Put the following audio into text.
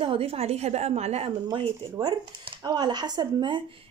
هضيف عليها بقى معلقه من مية الورد أو على حسب ما.